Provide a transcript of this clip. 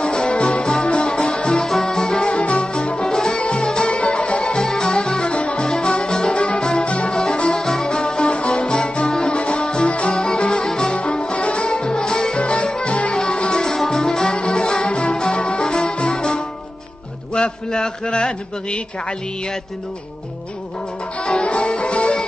غدوة في الآخرة نبغيك عليا تنوب.